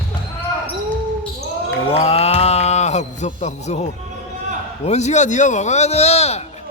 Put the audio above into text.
와, 무섭다, 무서워. 원식아, 니가 막아야 돼.